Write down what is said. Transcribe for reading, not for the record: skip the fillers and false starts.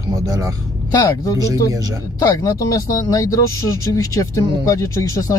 modelach. Tak, w dużej mierze. Tak, natomiast najdroższy rzeczywiście w tym układzie, czyli 16